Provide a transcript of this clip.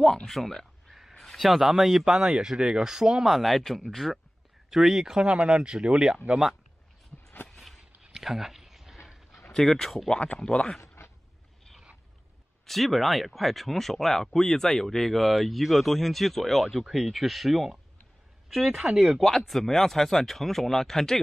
旺盛的呀。像咱们一般呢，也是这个双蔓来整枝，就是一颗上面呢只留2个蔓。看看这个丑瓜长多大，基本上也快成熟了呀，估计再有这个1个多星期左右就可以去食用了。至于看这个瓜怎么样才算成熟呢？看这个。